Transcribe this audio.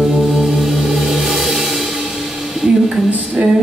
You can stay.